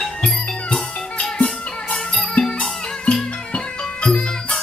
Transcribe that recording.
(no speech)